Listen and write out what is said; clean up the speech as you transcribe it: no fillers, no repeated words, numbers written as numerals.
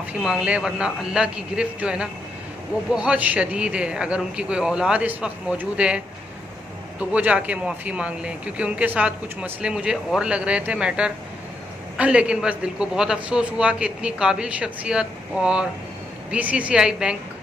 माफ़ी मांग लें, वरना अल्लाह की गिरफ्त जो है ना वो बहुत शदीद है। अगर उनकी कोई औलाद इस वक्त मौजूद है तो वो जाके माफ़ी मांग लें, क्योंकि उनके साथ कुछ मसले मुझे और लग रहे थे मैटर, लेकिन बस दिल को बहुत अफसोस हुआ कि इतनी काबिल शख्सियत और BCCI bank.